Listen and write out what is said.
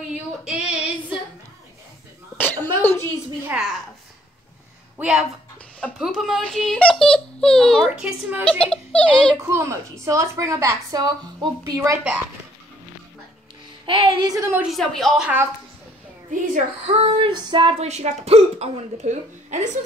You is emojis we have. We have a poop emoji, a heart kiss emoji, and a cool emoji. So let's bring them back. So we'll be right back. Hey, these are the emojis that we all have. These are hers. Sadly, she got the poop. I wanted the poop. And this one's